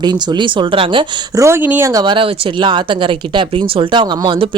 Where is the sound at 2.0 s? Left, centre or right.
Right.